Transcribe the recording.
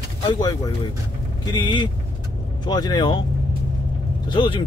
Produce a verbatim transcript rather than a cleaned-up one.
아이고 아이고 아이고 아이고, 길이 좋아지네요. 자, 저도 지금.